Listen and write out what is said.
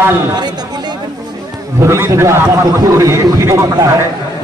जमीन से जो आसमान को छू रही है, कुछ भी हो सकता है।